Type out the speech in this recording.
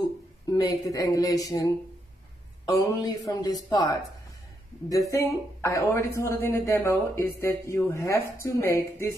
Make that angulation only from this part. The thing I already told it in the demo is that you have to make this.